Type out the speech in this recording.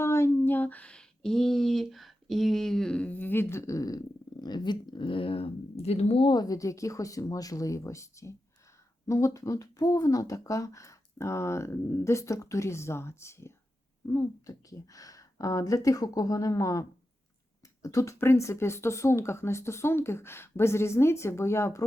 І відмова від якихось можливостей. Ну, от повна така деструктуризація. Ну, такі. Для тих, у кого нема. Тут, в принципі, стосунках, не стосунках, без різниці, бо я